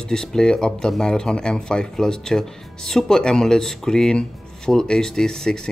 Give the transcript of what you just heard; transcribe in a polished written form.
Display of the Marathon M5 Plus Super AMOLED screen, full HD 6.